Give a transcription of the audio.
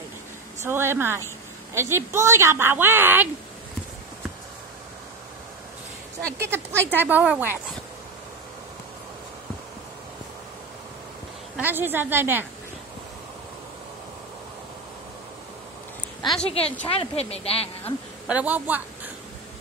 So am I. And she's pulling on my wig! So I get the playtime over with. Now she's upside down. Now she's gonna try to pin me down, but it won't work.